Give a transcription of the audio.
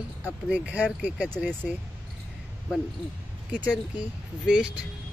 अपने घर के कचरे से किचन की वेस्ट।